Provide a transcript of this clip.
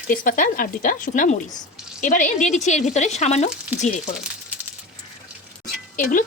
তেজপাতা আর দুইটা শুকনা মরিচ। এবারে দিয়ে দিচ্ছি এর ভিতরে সামান্য জিরে ফোড়ন। এগুলো।